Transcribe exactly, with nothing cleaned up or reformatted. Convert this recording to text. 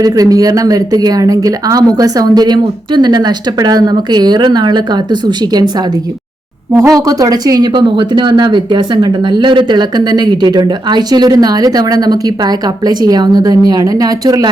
ഒരു ക്രമീകരണം വരുത്തുകയാണെങ്കിൽ ആ മുഖ സൗന്ദര്യം ഒട്ടും തന്നെ നഷ്ടപ്പെടാതെ നമുക്ക് ഏറെ നാൾ കാത്തു സൂക്ഷിക്കാൻ സാധിക്കും. മുഖമൊക്കെ തുടച്ചു കഴിഞ്ഞപ്പോൾ മുഖത്തിന് വന്ന വ്യത്യാസം കണ്ട് നല്ലൊരു തിളക്കം തന്നെ കിട്ടിയിട്ടുണ്ട്. ആഴ്ചയിൽ ഒരു നാല് തവണ നമുക്ക് ഈ പാക്ക് അപ്ലൈ ചെയ്യാവുന്നത് തന്നെയാണ്. നാച്ചുറൽ.